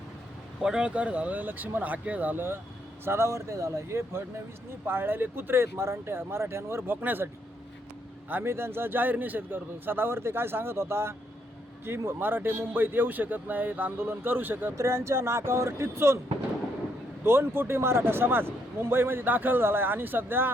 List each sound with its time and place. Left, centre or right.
0.6 s speech: centre
3.0 s speech: right
4.9 s a man's voice: right
8.3 s a man's voice: right
14.8 s speech: right
17.2 s a man's voice: right